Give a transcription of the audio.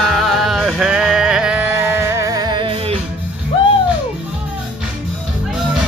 Hey!